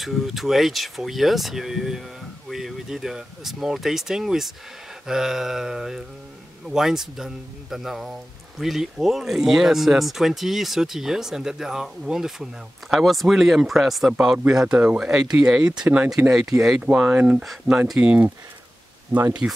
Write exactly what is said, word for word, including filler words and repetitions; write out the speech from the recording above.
To, to age for years. You, you, uh, we, we did a, a small tasting with uh, wines that, that are really old, more than Yes, yes. twenty, thirty years, and that they are wonderful now. I was really impressed about, we had a eighty-eight, nineteen eighty-eight wine, nineteen ninety.